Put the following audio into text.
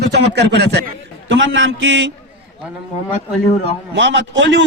চমৎকার করেছে। তোমার নাম কি? আমার নাম মোহাম্মদ অলিউর রহমান। মোহাম্মদ অলিউর।